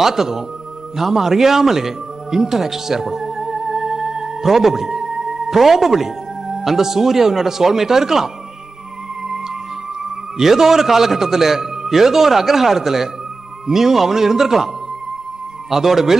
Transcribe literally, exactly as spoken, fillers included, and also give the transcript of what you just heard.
பார்த்ததும் நாம அறியாமலே இன்டராக்ஷன்ஸ் ஏற்படும். ப்ராபபிளி ப்ராபபிளி அந்த சூர்யா உன்னோட சோல்மேட்டா இருக்கலாம். ஏதோ ஒரு காலகட்டத்தில், ஏதோ ஒரு அக்ரஹாரத்துல நீயும் அவனும் இருந்திருக்கலாம். அதோட.